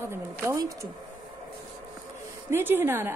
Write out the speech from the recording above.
ال going to. نيجي هنا.